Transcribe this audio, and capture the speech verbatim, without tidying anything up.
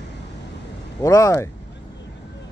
오라이.